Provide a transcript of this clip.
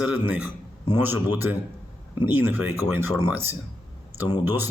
Серед них може бути і не фейкова інформація. Тому до